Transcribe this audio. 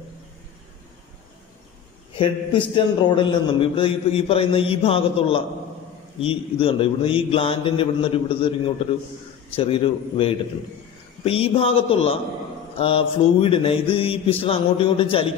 Head piston റോഡിൽ നിന്നും ഇവിടെ ഈ പറയുന്ന ഈ ഭാഗത്തുള്ള ഈ ഇത് കണ്ടോ, ഇവിടുന്ന് ഈ ഗ്ലാൻഡിന്റെ ഇവിടുന്ന് ഒരു ഇങ്ങോട്ടൊരു ചെറിയൊരു വേ ഇട്ടിട്ടുണ്ട്. അപ്പൊ ഈ ഭാഗത്തുള്ള ഫ്ലൂയിഡിനെ ഇത് ഈ പിസ്റ്റൺ അങ്ങോട്ടും ഇങ്ങോട്ടും.